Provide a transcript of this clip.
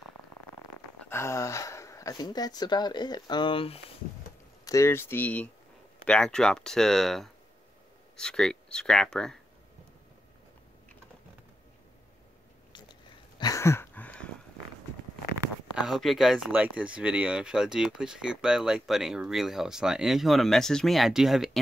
I think that's about it. There's the backdrop to Scrapper. I hope you guys like this video. If y'all do, please click that like button. It really helps a lot. And if you want to message me, I do have